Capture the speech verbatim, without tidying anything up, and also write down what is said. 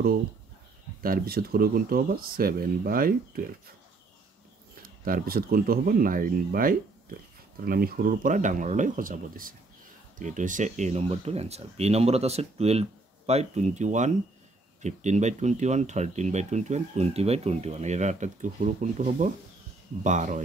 সৰু। তাৰপিছত সৰু কোনটো হ'ব? Seven by twelve. তাৰপিছত কোনটো হ'ব? Nine by twelve. কাৰণ আমি সৰুৰ পৰা ডাঙৰলৈ সজাব দিছে। এইটো হৈছে এ নম্বৰটোৰ এনচাৰ। বি নম্বৰত আছে twelve by twenty one, fifteen by twenty one, thirteen by twenty one, twenty by twenty one. ইয়াৰ আটাইতকৈ সৰু কোনটো হ'ব? বাৰ।